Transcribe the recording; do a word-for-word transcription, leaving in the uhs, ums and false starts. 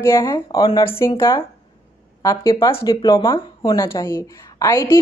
गया है और नर्सिंग का आपके पास डिप्लोमा होना चाहिए। I T.